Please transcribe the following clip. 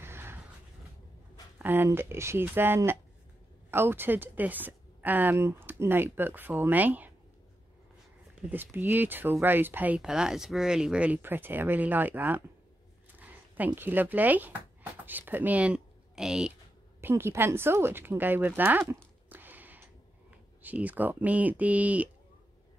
And she's then altered this notebook for me with this beautiful rose paper. That is really, really pretty. I really like that. Thank you, lovely. She's put me in a pinky pencil, which can go with that. She's got me the